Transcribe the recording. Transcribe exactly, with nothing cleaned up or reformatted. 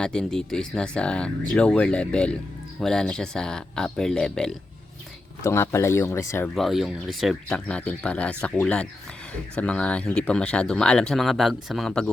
Natin dito is nasa lower level. Wala na siya sa upper level. Ito nga pala yung reservoir o yung reserve tank natin para sa coolant. Sa mga hindi pa masyado maalam, sa mga bag, sa mga bago.